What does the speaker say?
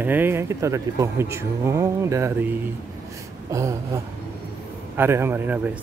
Oke, kita udah di penghujung dari area Marina Bay.